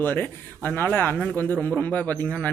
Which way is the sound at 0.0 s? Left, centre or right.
Left.